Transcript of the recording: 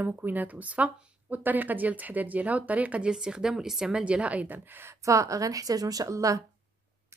مكونات الوصفة والطريقة ديال التحضير ديالها والطريقة ديال الاستخدام والاستعمال ديالها أيضا. فغنحتاجوا ان شاء الله.